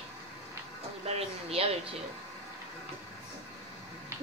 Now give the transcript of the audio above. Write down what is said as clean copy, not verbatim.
That was better than the other two.